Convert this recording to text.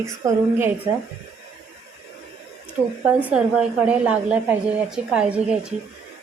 Mix करून घ्यायचं. तूप पण सर्वकडे लागलं पाहिजे याची काळजी घ्यायची.